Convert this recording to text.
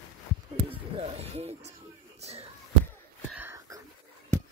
Please do not hit.